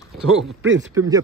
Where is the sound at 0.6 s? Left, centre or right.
Right.